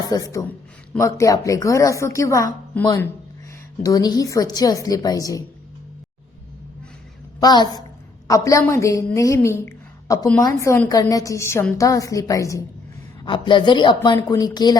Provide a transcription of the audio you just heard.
असतो. मग ते आपले घर असो किंवा मन, दोन्हीही स्वच्छ असले पाहिजे. 5. आपल्यामध्ये नेहमी अपमान सहन करण्याची क्षमता असली पाहिजे. आपला जरी अपमान कोणी केला.